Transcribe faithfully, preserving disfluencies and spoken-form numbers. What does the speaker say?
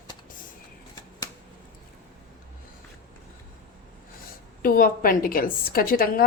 Two of Pentacles. ఖచ్చితంగా.